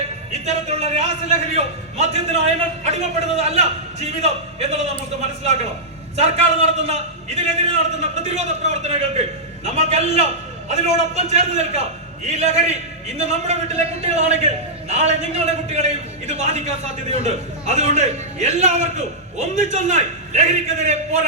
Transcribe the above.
ഇത്തരത്തിലുള്ള രാസലഹരിയോ മദ്യത്തിനോ അടിമപ്പെടുന്നതല്ല ജീവിതം എന്നുള്ളത് നമുക്ക് മനസ്സിലാക്കണം. സർക്കാർ നടത്തുന്ന ഇതിനെതിരെ നടത്തുന്ന പ്രതിരോധ പ്രവർത്തനങ്ങൾക്ക് നമ്മൾക്കെല്ലാം അതിനോടൊപ്പം ചേർന്ന് നിൽക്കാം. ഈ ലഹരി ഇന്ന് നമ്മുടെ വീട്ടിലെ കുട്ടികളാണെങ്കിൽ നാളെ നിങ്ങളുടെ കുട്ടികളെയും ഇത് ബാധിക്കാൻ സാധ്യതയുണ്ട്. അതുകൊണ്ട് എല്ലാവർക്കും ഒന്നിച്ചൊന്നായി ലഹരിക്കെതിരെ പോരാ.